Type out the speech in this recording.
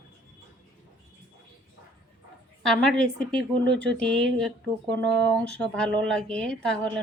আমার রেসিপিগুলো যদি একটু কোনো অংশ ভালো লাগে তাহলে।